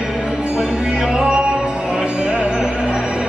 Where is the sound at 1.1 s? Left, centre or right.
Centre.